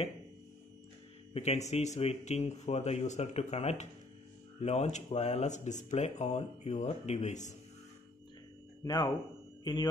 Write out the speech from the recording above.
You can see it's waiting for the user to connect. Launch wireless display on your device. Now in your